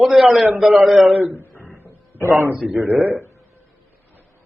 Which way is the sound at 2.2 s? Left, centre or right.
Right.